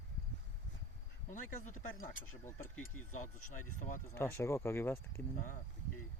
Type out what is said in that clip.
Ну, вона якась дотепер інакша, ще була, тепер такий якийсь зад починає діставати, знаєш. Та широка, рівес такий. Так, такий.